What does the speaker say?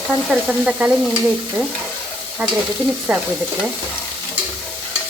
ಪನ್ಸಾರ ಚಂದ ಕಲಂಗಿ ಹಿಂಗೆ ಇತ್ತು, ಅದ್ರ ಜೊತೆ ಮಿಕ್ಸ್ ಹಾಕು ಇದಕ್ಕೆ.